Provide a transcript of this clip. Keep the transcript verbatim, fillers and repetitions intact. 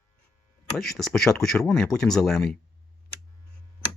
Бачите, спочатку червоний, а потім зелений.